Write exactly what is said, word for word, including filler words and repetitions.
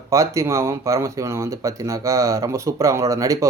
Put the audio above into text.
பாத்திமாவும் பரமசிவனும் வந்து பார்த்தீங்கன்னாக்கா ரொம்ப சூப்பராக அவங்களோட நடிப்பை.